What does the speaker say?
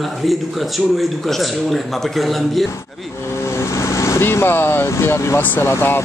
Rieducazione o educazione, certo, ma perché all'ambiente. Prima che arrivasse la TAV.